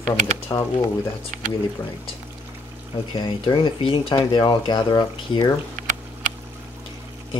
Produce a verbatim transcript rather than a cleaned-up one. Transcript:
From the top, whoa, that's really bright. Okay, during the feeding time, they all gather up here.